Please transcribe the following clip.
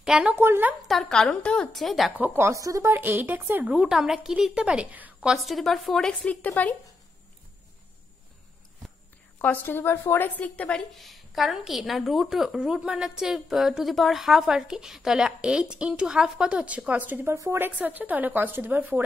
কেন করলাম? তার কারণটা হচ্ছে, দেখো, cos to the power 8x এর রুট আমরা কি লিখতে পারি? Cos to the power 4x লিখতে পারি, cos to the power 4x লিখতে পারি। কারণ কি না রুট মানে হচ্ছে to the power half আর কি। তাহলে 8 ইন্টু হাফ কত হচ্ছে? Cos to the power 4x হচ্ছে। তাহলে cos to the power 4।